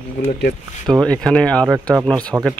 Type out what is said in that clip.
তো এখানে আরও একটা আপনার সকেট।